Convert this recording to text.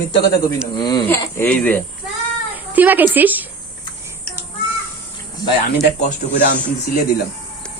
মিথ্যা কথা কবি না। এই যে। তুই খাইছিস? ভাই, আমি দেখ কষ্ট করে আম কিন্তু ছিলে দিলাম।